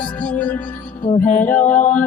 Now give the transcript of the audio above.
For head on.